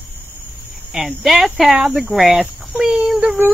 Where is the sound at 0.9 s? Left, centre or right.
Centre.